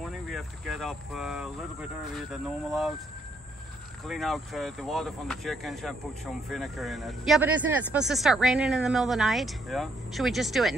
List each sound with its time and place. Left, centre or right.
0.0 s speech: centre
4.0 s speech: centre